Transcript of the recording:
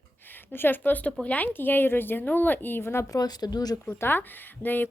Ну що ж, просто погляньте, я її роздягнула, і вона просто дуже крута. В неї